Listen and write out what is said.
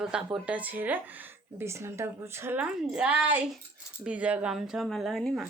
কাপড়টা ছেড়ে বিছানাটা গুছালাম, যাই ভিজা গামছা মেলা হয়নি মা।